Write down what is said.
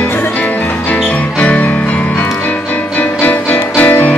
(no speech)